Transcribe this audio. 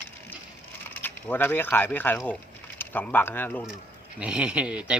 โหถ้าพี่ขายพี่ขายถูก2 บาทแค่นั้นลูกหนึ่ง นี่ใจ